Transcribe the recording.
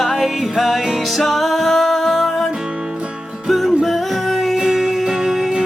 ให้ฉัน บ้างไหม